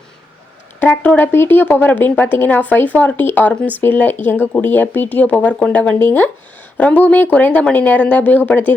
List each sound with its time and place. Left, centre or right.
0.8 s speech: left
6.0 s speech: left